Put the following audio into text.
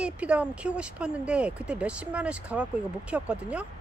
피덤 키우고 싶었는데 그때 몇십만 원씩 가갖고 이거 못 키웠거든요.